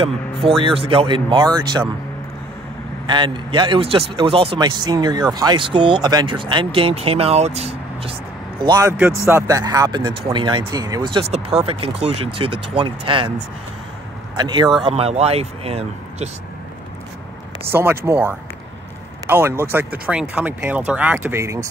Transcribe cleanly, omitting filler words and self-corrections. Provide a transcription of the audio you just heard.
4 years ago in March. And yeah, it was also my senior year of high school. Avengers Endgame came out. Just a lot of good stuff that happened in 2019. It was just the perfect conclusion to the 2010s, an era of my life, and just so much more. Oh, and looks like the train coming panels are activating.